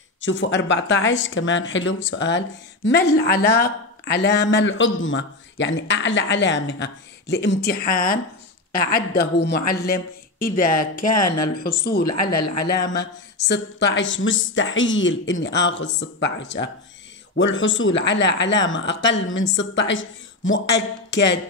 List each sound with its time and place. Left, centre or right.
0.2 s speech: left
11.1 s speech: left
11.5 s speech: left